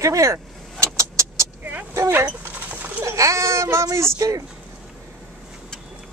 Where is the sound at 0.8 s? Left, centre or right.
Right.